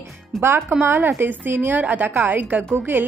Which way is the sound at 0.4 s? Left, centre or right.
Right.